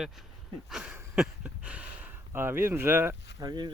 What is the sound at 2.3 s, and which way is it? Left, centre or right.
Speech, right.